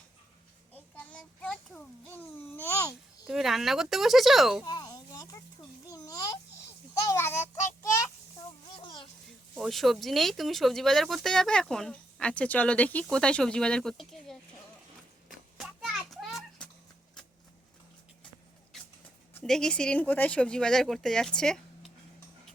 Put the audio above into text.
এখানে তো ছবি নেই। তুমি রান্না করতে বসেছো? হ্যাঁ, এখানে তো ছবি নেই, তাই বাজার থেকে ছবি নিয়ে আসি। ও সবজি নেই, তুমি সবজি বাজার করতে যাবে এখন? আচ্ছা চলো দেখি কোথায় সবজি বাজার করতে। দেখি শিরিন কোথায় সবজি বাজার করতে যাচ্ছে।